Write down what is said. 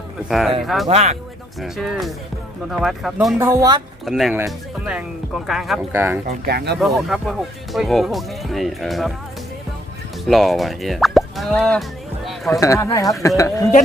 ผู้ภาค ครับ ภาค ชื่อนนทวัฒน์ครับ นนทวัฒน์ ตำแหน่งอะไร ตำแหน่งกองกลางครับ กองกลาง กองกลางครับ เบอร์6ครับเบอร์6เฮ้ย เบอร์หก เบอร์6นี่ นี่เออ ครับ หล่อว่ะเฮีย เออขอสัมภาษณ์ให้ครับมึงจะ